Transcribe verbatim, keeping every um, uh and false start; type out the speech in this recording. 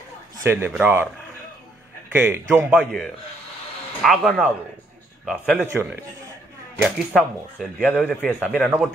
Celebrar que John Bayer ha ganado las elecciones. Y aquí estamos el día de hoy de fiesta. Mira, no volteé.